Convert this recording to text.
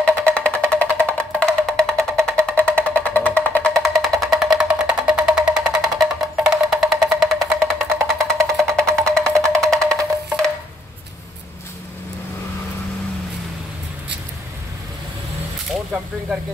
और जंपिंग करके।